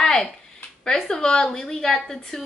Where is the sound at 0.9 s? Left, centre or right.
Centre.